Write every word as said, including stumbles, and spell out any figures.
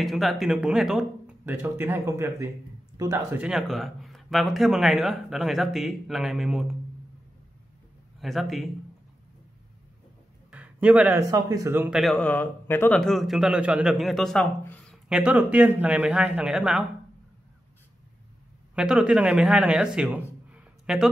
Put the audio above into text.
Chúng ta tìm được bốn ngày tốt để cho tiến hành công việc gì? Tu tạo sửa chữa nhà cửa. Và có thêm một ngày nữa, đó là ngày Giáp Tý, là ngày mười một. Ngày Giáp Tý. Như vậy là sau khi sử dụng tài liệu uh, ngày tốt toàn thư, chúng ta lựa chọn được những ngày tốt sau. Ngày tốt đầu tiên là ngày mười hai, là ngày Ất Mão. Ngày tốt đầu tiên là ngày mười hai, là ngày Ất Sửu. Ngày tốt.